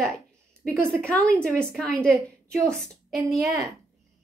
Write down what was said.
Because the calendar is kind of just in the air.